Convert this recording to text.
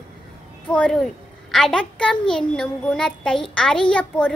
பொருள்: அடக்கம் என்னும் குணத்தை அரிய பொருள்.